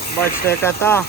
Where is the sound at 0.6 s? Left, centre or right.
Centre.